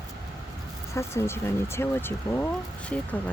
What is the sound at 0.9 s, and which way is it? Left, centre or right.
Speech, centre.